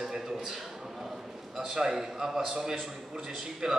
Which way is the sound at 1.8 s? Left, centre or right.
Centre.